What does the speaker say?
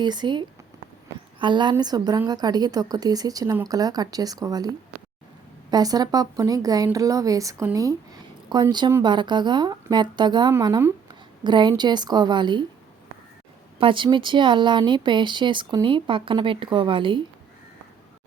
తీసి అల్లాన్ని శుభ్రంగా కడిగి తొక్కు తీసి చిన్న ముక్కలుగా కట్ చేసుకోవాలి. పెసరపప్పుని గ్రైండర్లో వేసుకుని కొంచెం బరకగా మెత్తగా మనం గ్రైండ్ చేసుకోవాలి. పచ్చిమిర్చి అల్లాన్ని పేస్ట్ చేసుకుని పక్కన పెట్టుకోవాలి.